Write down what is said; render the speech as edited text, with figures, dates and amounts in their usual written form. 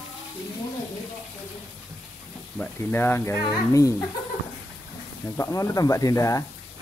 Mbak Dinda gawe mie. Nah, kok ngono to, Mbak Dinda?